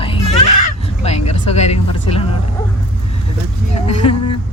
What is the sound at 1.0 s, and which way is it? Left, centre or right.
Speech, centre.